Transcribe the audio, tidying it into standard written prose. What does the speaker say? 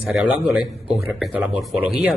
Estaré hablándole con respecto a la morfología.